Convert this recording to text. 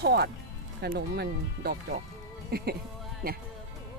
ทอดขนมมันดอกจอก เนี่ย